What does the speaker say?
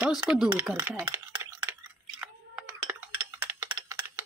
है उसको दूर करता है।